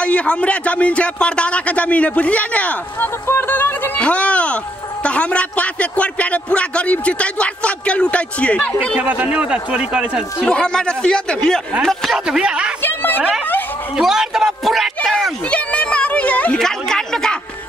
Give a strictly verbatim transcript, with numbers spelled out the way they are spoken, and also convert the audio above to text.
ई हमरे जमीन छै, परदादा के जमीन है, बुझलियै ने? हां तो परदादा के जमीन। हां तो हमरा पास एक रुपया ने, पूरा गरीब छी, ताहि दुआरे सबके लूटै छियै। के खेबा त नहीं होता, चोरी करे छै। तू हमरा नतिया देबियै, नतिया देबियै, तोड़ देबा पूरा टांग। ये नहीं मारू ये। निकाल कान में का।